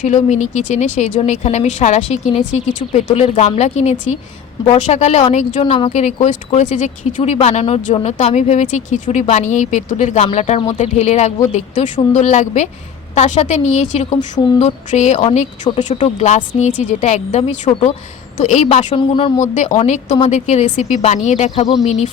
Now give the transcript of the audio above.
ছিল মিনি কিচেনে, সেই জন্য এখানে আমি সাঁড়াশি কিনেছি, কিছু পেতলের গামলা কিনেছি। বর্ষাকালে অনেকজন আমাকে রিকোয়েস্ট করেছে যে খিচুড়ি বানানোর জন্য, তো আমি ভেবেছি খিচুড়ি বানিয়ে এই পেতলের গামলাটার মধ্যে ঢেলে রাখবো, দেখতেও সুন্দর লাগবে। তার সাথে নিয়েছি এরকম সুন্দর ট্রে, অনেক ছোট ছোট গ্লাস নিয়েছি যেটা একদমই ছোট। তো এই বাসনগুলোর মধ্যে অনেক তোমাদেরকে রেসিপি বানিয়ে দেখাবো মিনি।